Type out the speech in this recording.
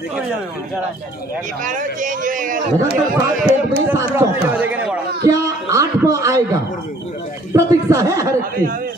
लगातार 7 गेंद में 7 चौका, क्या 8वां आएगा? प्रतीक्षा है हर एक की।